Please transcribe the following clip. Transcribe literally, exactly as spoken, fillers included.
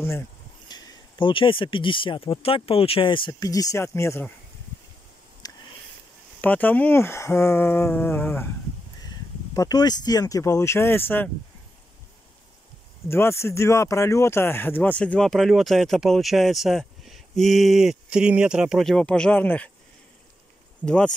Получается пятьдесят. Вот так получается пятьдесят метров. Потому э, по той стенке получается двадцать два пролета. двадцать два пролета это получается и три метра противопожарных. двадцать.